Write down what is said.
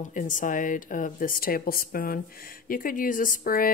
Inside of this tablespoon. You could use a spray.